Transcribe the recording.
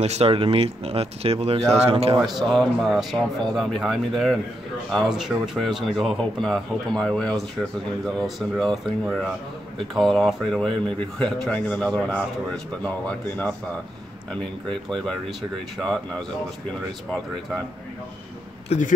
They started to meet at the table there. Yeah, I don't know. I saw him fall down behind me there, and I wasn't sure which way I was going to go. Hoping my way. I wasn't sure if it was going to be that little Cinderella thing where they'd call it off right away and maybe we had to try and get another one afterwards. But no, luckily enough, I mean, great play by Reeser, great shot, and I was able to just be in the right spot at the right time. Did you feel